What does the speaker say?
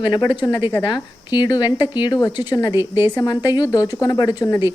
వినబడుచున్నది కదా. కీడు వెంట కీడు వచ్చుచున్నది, దేశమంతయు దోచుకొనబడుచున్నది.